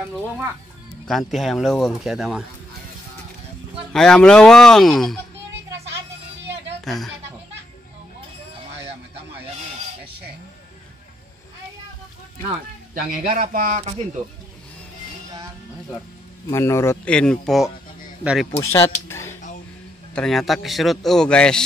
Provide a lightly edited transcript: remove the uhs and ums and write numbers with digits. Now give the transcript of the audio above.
Ganti hayam leuweung sia mah. Hayam leuweung. Tah. Nah, Cangegar apa Kasintu? Menurut info dari pusat ternyata Kisrut, oh guys.